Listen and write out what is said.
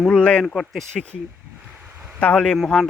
মূল্যায়ন করতে শিখি, তাহলে মহান।